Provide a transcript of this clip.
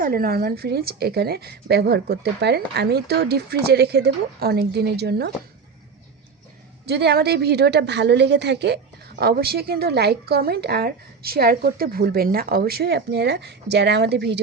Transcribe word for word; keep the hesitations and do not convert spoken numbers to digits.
তাহলে normal fridge এখানে ব্যবহার করতে পারেন। আমি তো ডিপ ফ্রিজে রেখে দেবো অনেক দিনের জন্য। যদি আমাদের এই ভিডিওটা ভালো লেগে থাকে অবশ্যই কিন্তু লাইক, কমেন্ট আর শেয়ার করতে ভুলবেন না। অবশ্যই আপনারা যারা আমাদের ভিডিও।